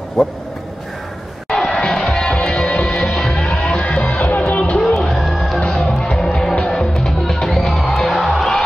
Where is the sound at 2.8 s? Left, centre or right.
Left.